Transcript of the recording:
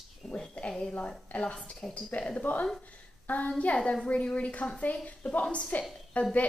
with a like elasticated bit at the bottom. And yeah, they're really, really comfy. The bottoms fit a bit